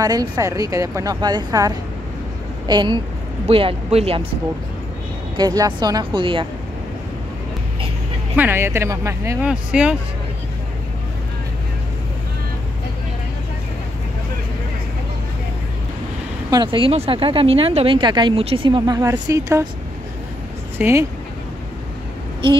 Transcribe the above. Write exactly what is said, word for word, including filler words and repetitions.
El ferry que después nos va a dejar en Williamsburg, que es la zona judía. Bueno, ya tenemos más negocios. Bueno, seguimos acá caminando. Ven que acá hay muchísimos más barcitos, ¿sí? Y